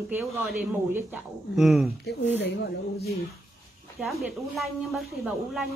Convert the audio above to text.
Kêu gọi để mổ cho cháu. Ừ. Cái u đấy gọi là u gì? Chả biết u lành nhưng bác sĩ bảo u lành.